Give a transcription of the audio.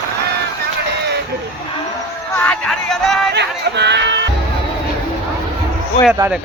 હું તારે.